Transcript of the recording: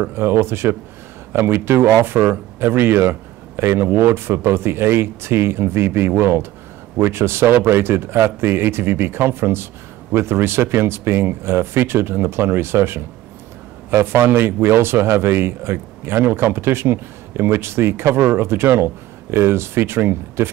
Authorship, and we do offer every year an award for both the A, T, and VB world, which are celebrated at the ATVB conference, with the recipients being featured in the plenary session. Finally, we also have a annual competition in which the cover of the journal is featuring different